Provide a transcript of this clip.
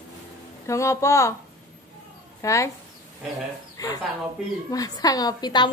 Do ngopo? Guys, Masak ngopi. Masak ngopi tamu.